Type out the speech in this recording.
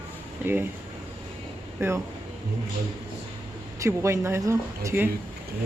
이게 왜요? 뒤에 뭐가 있나 해서 뒤에?